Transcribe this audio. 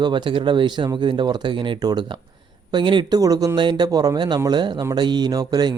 പച്ചക്കറിയുടെ വേസ്റ്റ് നമുക്ക് ഇതിൻ്റെ പുറത്തേക്ക് ഇങ്ങനെ ഇട്ട് കൊടുക്കാം. അപ്പോൾ ഇങ്ങനെ ഇട്ട് കൊടുക്കുന്നതിൻ്റെ പുറമെ നമ്മൾ നമ്മുടെ ഈ ഇനോക്കുലം